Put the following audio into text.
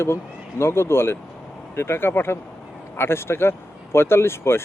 এবং নগদ ওয়ালেট টাকা পাঠান 28 টাকা 45 পয়সা।